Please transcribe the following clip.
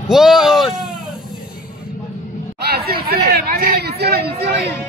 Wos. Siu lagi, siu lagi, siu lagi.